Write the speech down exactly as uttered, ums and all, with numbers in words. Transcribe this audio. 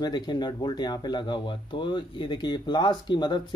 देखिए nut bolt यहाँ पे लगा हुआ। तो ये देखिए प्लास की मदद से।